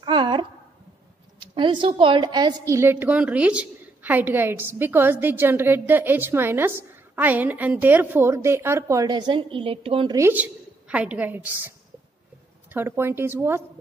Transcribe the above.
Are also called as electron rich hydrides because they generate the H minus ion and therefore they are called as an electron rich hydrides. Third point is what?